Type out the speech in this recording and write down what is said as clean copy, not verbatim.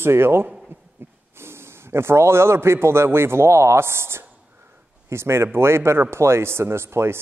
Lucille, and for all the other people that we've lost, He's made a way better place than this place.